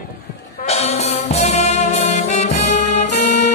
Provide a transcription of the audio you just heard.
(no speech)